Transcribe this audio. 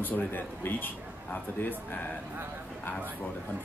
Consolidate the beach after this and ask for the country.